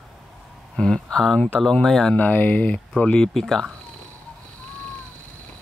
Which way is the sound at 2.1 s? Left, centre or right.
Left.